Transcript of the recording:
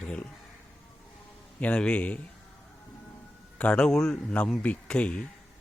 எனவே கடவுள் நம்பிக்கை.